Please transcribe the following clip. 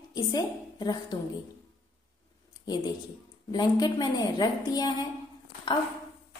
इसे रख दूंगी। ये देखिए, ब्लैंकेट मैंने रख दिया है। अब